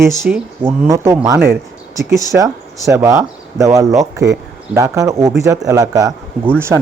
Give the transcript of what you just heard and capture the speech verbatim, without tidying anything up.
বেশি উন্নত মানের চিকিৎসা সেবা দেওয়ার লক্ষ্যে ঢাকার অভিজাত এলাকা গুলশান।